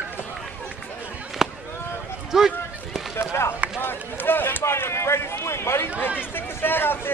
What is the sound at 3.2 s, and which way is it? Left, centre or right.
Run, left.